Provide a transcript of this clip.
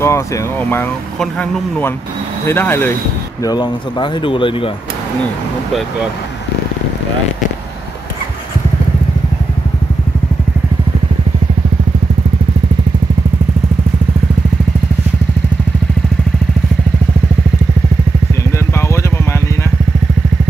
ก็เสียงออกมาค่อนข้างนุ่มนวลใช้ได้เลย เดี๋ยวลองสตาร์ทให้ดูเลยดีกว่า นี่ผมเปิดก่อน นะ เสียงเดินเบาก็จะประมาณนี้นะ